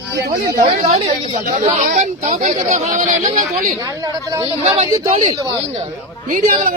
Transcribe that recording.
தொழில். அப்பன் தகப்பன் சொன்ன காவல எல்லாம் தொழில். இதை வச்சு தொழில் மீடியாக்களை.